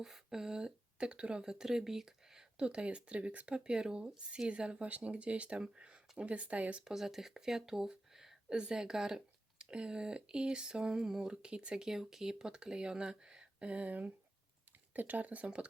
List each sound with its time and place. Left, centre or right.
0.0 s speech: centre; by 6.8 s right
6.8 s speech: centre
8.4 s speech: right
11.9 s speech: centre
13.7 s speech: right